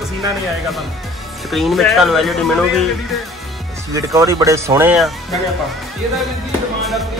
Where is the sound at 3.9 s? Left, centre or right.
Centre.